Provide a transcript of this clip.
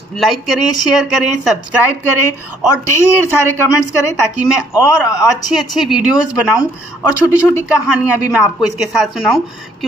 Like करें, share करें, subscribe करें और ढेर सारे कमेंट्स करें ताकि मैं और अच्छे अच्छे वीडियोस बनाऊं और छोटी छोटी कहानियां भी मैं आपको इसके साथ सुनाऊं।